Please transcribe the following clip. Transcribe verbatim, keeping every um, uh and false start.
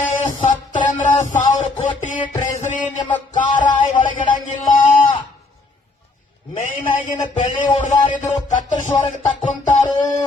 ಸತ್ರಂದ್ರ ಸಾವಿರ ಕೋಟಿ ಟ್ರೆಜರಿ ನಿಮ್ಮ ಕಾರ ಒಳಗಿಡಂಗಿಲ್ಲ. ಮೈ ಮ್ಯಾಗಿನ ಬೆಳ್ಳಿ ಹುಡ್ಗಾರಿದ್ರು ಕತ್ತರಿಸಿ ಹೊರಗೆ ತಕ್ಕೊಂತಾರು.